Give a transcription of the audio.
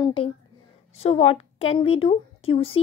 So what can we do? QC.